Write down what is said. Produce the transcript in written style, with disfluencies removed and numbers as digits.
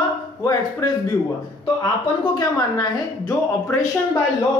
वो एक्सप्रेस भी हुआ। तो अपन को क्या मानना है, जो operation by law.